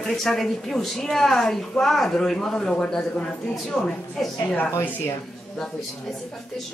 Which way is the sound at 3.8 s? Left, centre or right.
Left.